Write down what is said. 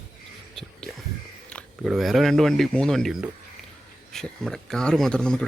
Check ചെയ്യാം. ഇവിടെ വേറെ രണ്ട് വണ്ടി, മൂന്ന് വണ്ടിയുണ്ട്. പക്ഷേ നമ്മുടെ കാറ് മാത്രം നമുക്കിവിടെ.